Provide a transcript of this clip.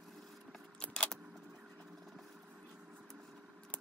(no speech)